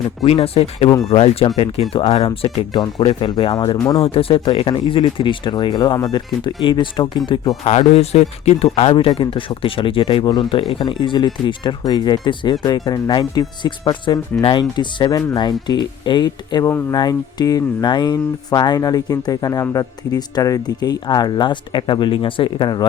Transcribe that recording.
Queen আছে এবং royal champion কিন্তু আরামসে টেক ডাউন করে ফেলবে আমাদের মনে হইতেছে। তো এখানে ইজিলি 3 স্টার হয়ে গেল আমাদের। কিন্তু এই বেসটাও কিন্তু একটু হার্ড হয়েছে, কিন্তু আর্মিটা কিন্তু শক্তিশালী যেটাই বলুন। তো এখানে ইজিলি 3 স্টার হয়ে যাইতেছে। তো এখানে 96%, 97, 98 এবং 99। ফাইনালি কিন্তু এখানে আমরা 3 স্টারের দিকেই, আর লাস্ট একটা বিল্ডিং আছে এখানে।